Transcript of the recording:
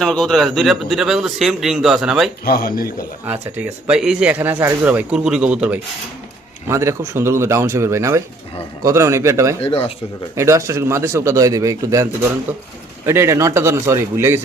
আমার কবুতর কাছে দুইটা দুইটা ভাই কিন্তু সেম ড্রিঙ্ক দেওয়া আছে না ভাই? হ্যাঁ হ্যাঁ, নীল কালার। আচ্ছা ঠিক আছে ভাই। এই যে এখানে আছে আরেক জোড়া ভাই কুরকুরি কবুতর ভাই, মাদিরা খুব সুন্দর কিন্তু ডাউন শেপের ভাই না ভাই? হ্যাঁ। কত দাম এই পেয়ারটা ভাই? এটা 800 টাকা। এটা 800। মাদের চোখটা দয়া দেবে একটু দেন তো, ধরেন তো। এটা নটটা ধরেন, সরি ভুলে গেছি।